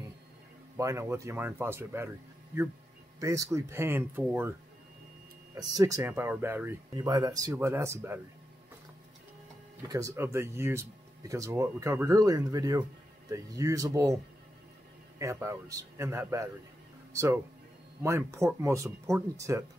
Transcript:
Buying a lithium iron phosphate battery, you're basically paying for a 6 amp hour battery and you buy that sealed lead acid battery because of what we covered earlier in the video, the usable amp hours in that battery. So my most important tip.